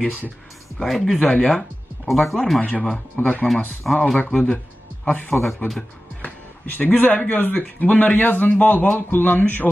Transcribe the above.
Gayet güzel ya. Odaklar mı acaba? Odaklamaz. Aha, odakladı. Hafif odakladı. İşte güzel bir gözlük. Bunları yazın bol bol kullanmış.